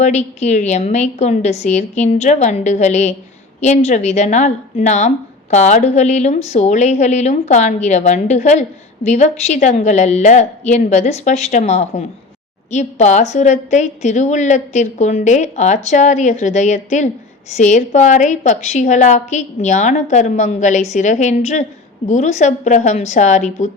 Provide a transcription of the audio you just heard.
திருவடிக்கீழ் எம்மைக் கொண்டு சேர்க்கின்ற வண்டுகளே என்ற விதனால் நாம் காடுகளிலும் சோலைகளிலும் காண்கிற வண்டுகள் விவக்ஷிதங்களல்ல என்பது ஸ்பஷ்டமாகும். இப்பாசுரத்தை திருவுள்ளத்திற்கொண்டே ஆச்சாரிய ஹிருதயத்தில் சேர்ப்பாரை பக்ஷிகளாக்கி ஞான கர்மங்களை சிறகென்று குரு சப்ரஹம்சாரி.